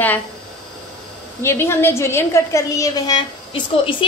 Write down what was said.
ये भी हमने जुलियन कट कर लिए हुए हैं। इसको इसी